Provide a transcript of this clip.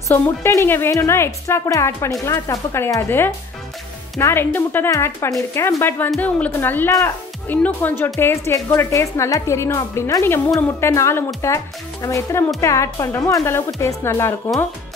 So முட்டை நீங்கள் வேணும்னா எக்ஸ்ட்ரா கூட ஆட் பண்ணிக்கலாம், அது தப்பு கிடையாது. நான் 2 முட்டை தான் ஆட் பண்ணியிருக்கேன். பட் வந்து உங்களுக்கு நல்லா இன்னும் கொஞ்சம் டேஸ்ட், எக்கோட டேஸ்ட் நல்லா தெரியணும் அப்படின்னா நீங்கள் 3 முட்டை 4 முட்டை, நம்ம எத்தனை முட்டை ஆட் பண்ணுறோமோ அந்த அளவுக்கு டேஸ்ட் நல்லாயிருக்கும்.